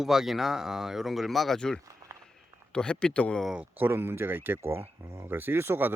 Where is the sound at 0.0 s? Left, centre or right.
Centre.